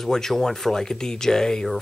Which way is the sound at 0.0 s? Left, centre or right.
Centre.